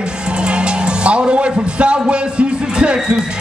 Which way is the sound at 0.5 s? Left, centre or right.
Right.